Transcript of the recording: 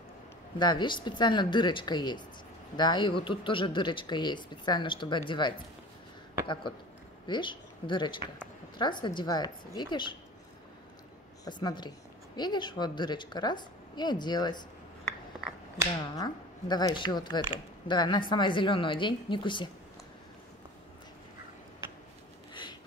Да, видишь, специально дырочка есть. Да, и вот тут тоже дырочка есть, специально, чтобы одевать. Так вот, видишь, дырочка. Вот раз одевается, видишь? Посмотри. Видишь, вот дырочка, раз, и оделась. Да, давай еще вот в эту. Давай, на самую зеленую одень, Никуся.